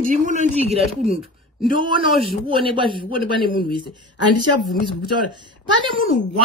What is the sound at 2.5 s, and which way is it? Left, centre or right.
Speech, centre.